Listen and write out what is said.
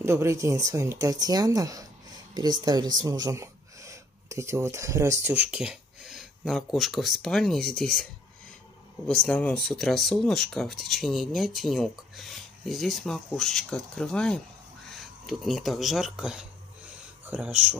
Добрый день, с вами Татьяна. Переставили с мужем вот эти вот растюшки на окошко в спальне. Здесь в основном с утра солнышко, а в течение дня тенек. И здесь мы окошечко открываем. Тут не так жарко. Хорошо.